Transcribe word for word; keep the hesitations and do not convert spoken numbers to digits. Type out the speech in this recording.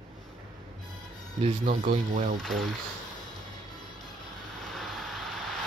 This is not going well, boys.